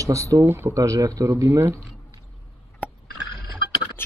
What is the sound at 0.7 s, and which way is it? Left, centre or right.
Speech, right.